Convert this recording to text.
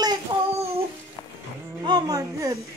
Lick, oh. Oh my goodness.